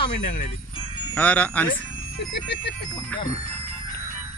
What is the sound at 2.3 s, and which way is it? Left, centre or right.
Speech, left.